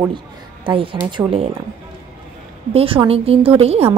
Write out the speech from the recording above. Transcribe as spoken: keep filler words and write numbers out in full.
করি, তাই এখানে চলে এলাম। বেশ অনেক দিন ধরেই আমার।